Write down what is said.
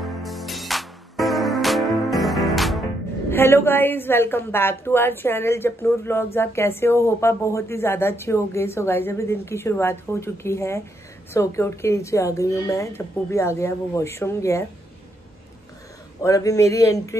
Hello guys, welcome back to our channel Japnoor vlogs. आप कैसे हो? होप आप बहुत ही ज़्यादा अच्छे हो गए। सो गाइस, अभी दिन की शुरुआत हो चुकी है। सो के उठ के नीचे आ गई हूँ मैं। जप्पू भी आ गया, वो वॉशरूम गया है और अभी मेरी एंट्री।